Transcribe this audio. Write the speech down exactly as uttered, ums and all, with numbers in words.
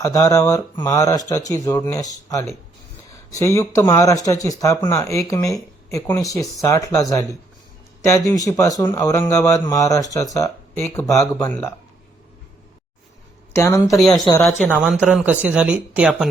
आधारावर महाराष्ट्राशी जोडण्यात आले. संयुक्त महाराष्ट्राची स्थापना एक मे एकोणीसशे साठला झाली. त्या दिवशीपासून औरंगाबाद महाराष्ट्राचा एक भाग बनला. त्यानंतर या शहराचे नामांतरण कसे झाले ते आपण.